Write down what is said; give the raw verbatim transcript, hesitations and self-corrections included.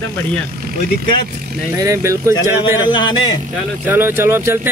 एकदम बढ़िया, कोई दिक्कत नहीं नहीं, बिल्कुल चलते रहो। नहाने। चलो चलो चलो अब चलते।